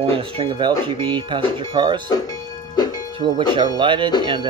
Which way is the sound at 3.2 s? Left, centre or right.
Centre.